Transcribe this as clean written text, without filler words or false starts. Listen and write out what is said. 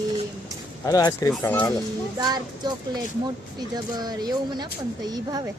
હાલો, ice cream ખાવા હાલો. Dark chocolate મોટી જબર એવું મને આપો ને તો ઈ ભાવે.